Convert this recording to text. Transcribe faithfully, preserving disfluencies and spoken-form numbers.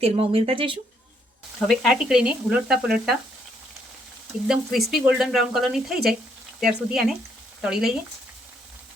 તેલમાં ઉમેરતા જઈશું. હવે આ ટીકડીને ઉલટતા પલટતા એકદમ crispy golden brown કલરની થઈ જાય ત્યાર સુધી આને તળી લઈએ.